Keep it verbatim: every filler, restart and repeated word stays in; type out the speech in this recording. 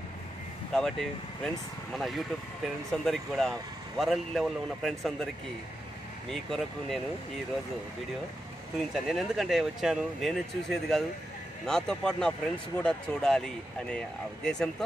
కాబట్టి ఫ్రెండ్స్, మన YouTube friends అందరికీ కూడా, వరల్డ్ లెవెల్లో ఉన్న ఫ్రెండ్స్ అందరికీ మీ కొరకు నేను ఈరోజు వీడియో చూపించాను. నేను ఎందుకంటే వచ్చాను, నేనే చూసేది కాదు, నాతో పాటు నా ఫ్రెండ్స్ కూడా చూడాలి అనే ఆ ఉద్దేశంతో.